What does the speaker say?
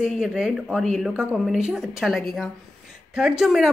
ये रेड और येलो का कॉम्बिनेशन अच्छा लगेगा। थर्ड जो मेरा